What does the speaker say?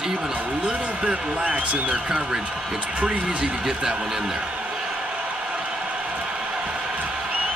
Even a little bit lax in their coverage, it's pretty easy to get that one in there.